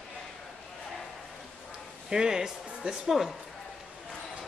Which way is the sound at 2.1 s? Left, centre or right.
Centre.